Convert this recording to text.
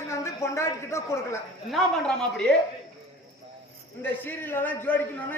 வந்து பொண்டாட்டி கிட்ட கொடுக்கல. என்ன பண்றாமா அப்படி? இந்த சீரியல் எல்லாம் ஜோடிக்கணும்னா.